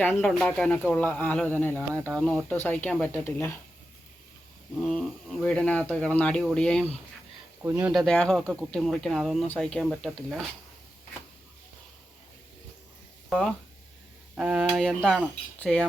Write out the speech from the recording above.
രണ്ടുണ്ടാക്കാനൊക്കെ ഉള്ള ആലോചനയിലാണ് കേട്ടോ. അതൊന്നും ഒട്ടും സഹിക്കാൻ പറ്റത്തില്ല. വീടിനകത്ത് കിടന്ന് അടി കൂടിയേയും കുഞ്ഞുവിന്റെ ദേഹമൊക്കെ കുത്തി മുറിക്കണം, അതൊന്നും സഹിക്കാൻ പറ്റത്തില്ല. അപ്പോൾ എന്താണ് ചെയ്യാൻ?